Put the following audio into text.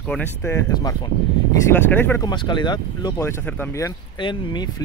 Con este smartphone. Y si las queréis ver con más calidad, lo podéis hacer también en mi.